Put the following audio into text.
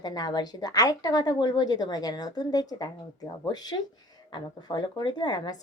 না বাড়ি শুধু আরেকটা কথা বলবো যে তোমরা যারা নতুন দেখছো তারা অতি অবশ্যই আমাকে ফলো করে দিও আর আমার।